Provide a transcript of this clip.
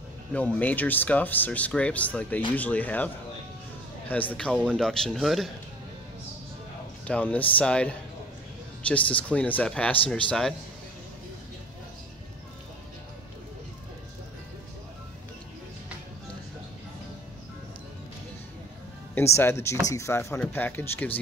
No major scuffs or scrapes like they usually have. Has the cowl induction hood. Down this side, just as clean as that passenger side. Inside, the GT500 package gives